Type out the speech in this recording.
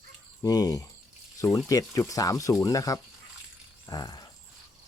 นี่ 07.30 นะครับ